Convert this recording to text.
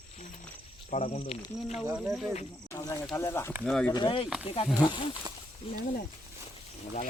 పడకుండా ఉంది. నిన్న.